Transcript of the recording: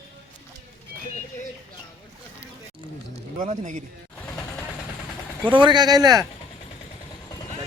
বানাচ্ছি নাকি? কত করে কাকাইলা?